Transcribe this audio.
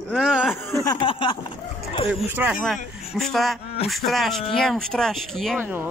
Mostras, mostras que é, mostras que é.